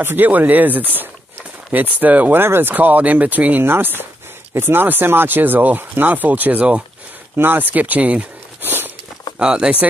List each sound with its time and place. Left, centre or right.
0.0 s speech: right
2.4 s speech: right
2.7 s speech: right
3.6 s speech: right
7.3 s speech: right
8.6 s a sound: right
9.4 s speech: centre